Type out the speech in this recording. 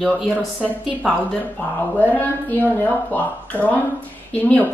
I rossetti Powder Power, io ne ho 4. Il mio